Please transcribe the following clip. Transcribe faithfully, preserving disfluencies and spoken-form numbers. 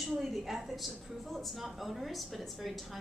Usually the ethics approval, it's not onerous, but it's very time.